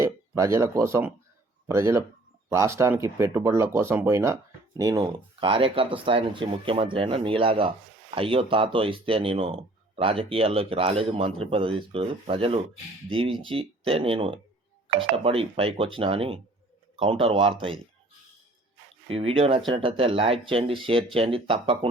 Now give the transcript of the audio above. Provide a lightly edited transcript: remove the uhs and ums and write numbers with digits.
ప్రజల కోసం, ప్రజల రాష్ట్రానికి పెట్టుబడుల కోసం పోయినా నేను కార్యకర్త స్థాయి నుంచి ముఖ్యమంత్రి అయినా నీలాగా అయ్యో తాతో ఇస్తే నేను రాజకీయాల్లోకి రాలేదు, మంత్రి పదవి తీసుకోలేదు. ప్రజలు దీవించితే నేను కష్టపడి పైకి వచ్చినా అని కౌంటర్ వార్త ఇది. ఈ వీడియో నచ్చినట్లయితే లైక్ చేయండి, షేర్ చేయండి తప్పకుండా.